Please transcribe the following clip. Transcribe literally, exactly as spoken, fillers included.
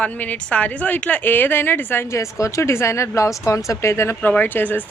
One minute sorry. So ఇట్లా ఏదైనా design చేసుకోవచ్చు. Designer blouse concept ఏదైనా ప్రొవైడ్ చేసేస్తే.